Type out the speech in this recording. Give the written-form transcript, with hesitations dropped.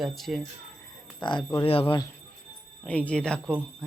আছে। তারপরে আবার এই যে দেখো।